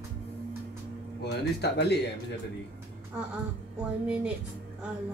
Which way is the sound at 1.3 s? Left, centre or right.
Left.